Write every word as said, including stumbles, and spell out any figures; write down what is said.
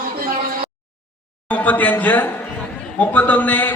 മുപ്പത്തിയഞ്ച്, മുപ്പത്തൊന്ന്.